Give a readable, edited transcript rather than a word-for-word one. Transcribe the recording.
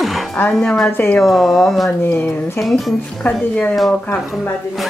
안녕하세요, 어머님. 생신 축하드려요. 가끔 맞으면.